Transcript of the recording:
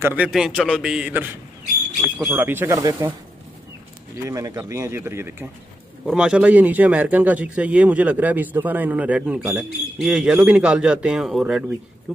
कर देते हैं। चलो भी इधर इसको थोड़ा पीछे कर देते हैं, ये मैंने कर दिए हैं जी इधर, ये देखें। और माशाल्लाह ये नीचे अमेरिकन का चिक्स है, ये मुझे लग रहा है अभी इस दफ़ा ना इन्होंने रेड निकाला है, ये येलो भी निकाल जाते हैं और रेड भी।